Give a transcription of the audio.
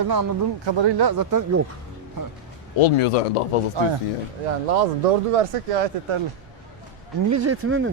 Anladığım kadarıyla zaten yok. Olmuyor zaten daha fazlası diyorsun yani. Yani lazım. Dördü versek gayet yeterli. İngilizce eğitimine ne